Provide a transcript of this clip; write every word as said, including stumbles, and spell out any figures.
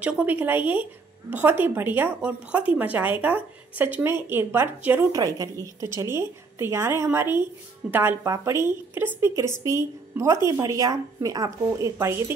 बच्चों को भी खिलाइए, बहुत ही बढ़िया और बहुत ही मज़ा आएगा। सच में एक बार ज़रूर ट्राई करिए। तो चलिए तैयार है हमारी दाल पापड़ी, क्रिस्पी क्रिस्पी, बहुत ही बढ़िया। मैं आपको एक बार ये।